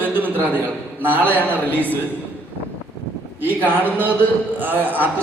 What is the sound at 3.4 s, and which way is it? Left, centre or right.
A man's voice, right.